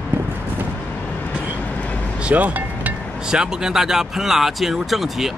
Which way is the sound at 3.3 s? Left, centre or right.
Centre.